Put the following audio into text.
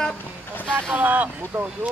Ostacolo.